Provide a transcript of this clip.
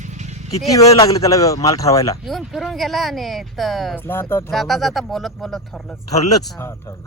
किती वेळ लागले त्याला माल ठरवायला? येऊन फिरून गेला आणि बसला आता. जाता जाता बोलत बोलत ठरलंच. ठरलंच. हा, ठरलं.